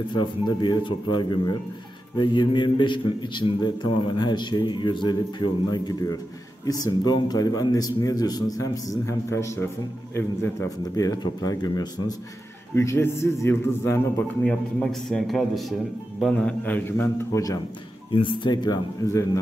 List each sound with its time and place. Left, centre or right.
0.1 s a man's voice: centre